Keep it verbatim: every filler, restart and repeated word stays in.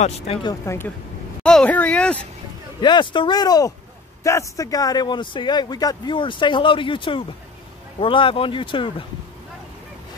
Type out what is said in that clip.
Thank you, thank you. Oh, here he is. Yes, the Riddle. That's the guy they want to see. Hey, we got viewers. Say hello to YouTube. We're live on YouTube.